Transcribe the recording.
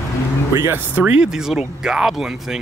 We got three of these little goblin things.